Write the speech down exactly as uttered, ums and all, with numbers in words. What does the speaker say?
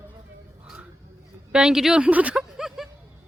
Ben giriyorum buradan.